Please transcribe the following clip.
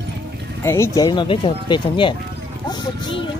Ê, ít chạy mà biết cho nhé.